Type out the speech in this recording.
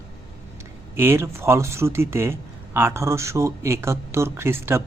এর ফলশ্রুতিতে 1871 খ্রিস্টাব্দে।